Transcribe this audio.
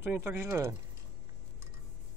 To nie tak źle.